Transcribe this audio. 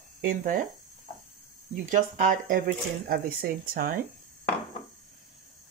in there. You just add everything at the same time.